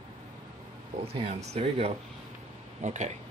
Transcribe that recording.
Both hands. There you go. Okay.